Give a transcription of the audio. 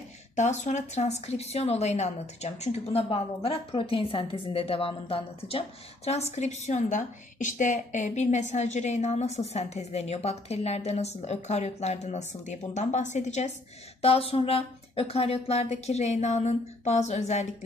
Daha sonra transkripsiyon olayını anlatacağım. Çünkü buna bağlı olarak protein sentezinde devamında anlatacağım. Transkripsiyonda işte bir mesajcı RNA nasıl sentezleniyor, bakterilerde nasıl, ökaryotlarda nasıl diye bundan bahsedeceğiz. Daha sonra ökaryotlardaki RNA'nın bazı özellikleri.